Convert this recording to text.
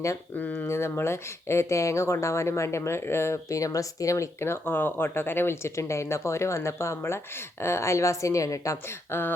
നമ്മൾ തേങ്ങ കൊണ്ടുപോകാനും വേണ്ടി നമ്മൾ സ്ഥിരം വിളിക്കണ ഓട്ടോക്കാരെ വിളിച്ചിട്ടുണ്ടായിരുന്നു. അപ്പോൾ അവർ വന്നപ്പോൾ നമ്മളെ അയൽവാസി തന്നെയാണ് കേട്ടോ.